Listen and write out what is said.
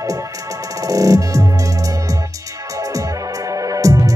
(no speech)